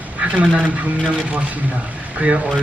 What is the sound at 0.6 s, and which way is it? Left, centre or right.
Speech, right.